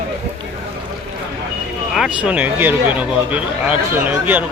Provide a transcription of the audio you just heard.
811 રૂપિયાનો ભાવ છે, 811.